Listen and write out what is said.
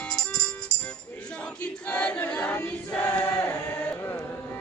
Les gens qui traînent la misère.